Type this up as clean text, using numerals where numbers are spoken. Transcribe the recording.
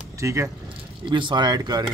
ठीक है, ये भी सारा ऐड कर रहे हैं।